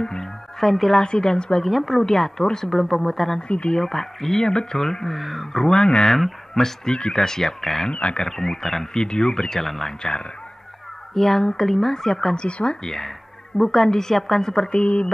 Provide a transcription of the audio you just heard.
Ventilasi dan sebagainya perlu diatur sebelum pemutaran video, Pak. Iya, betul. Ruangan mesti kita siapkan agar pemutaran video berjalan lancar. Yang kelima, siapkan siswa? Iya. Bukan disiapkan seperti